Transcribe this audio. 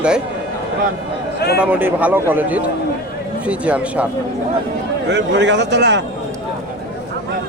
দেয়। মোটামুটি ভালো কোয়ালিটির ফ্রিজিয়ান সার।